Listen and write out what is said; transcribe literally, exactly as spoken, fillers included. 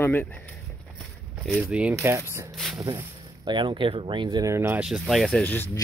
From it is the end caps. Like, I don't care if it rains in it or not. It's just, like I said, it's just